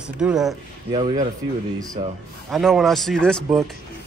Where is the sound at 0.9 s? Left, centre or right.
Centre.